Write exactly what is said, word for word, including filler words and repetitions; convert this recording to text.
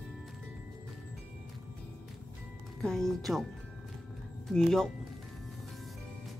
繼續魚肉。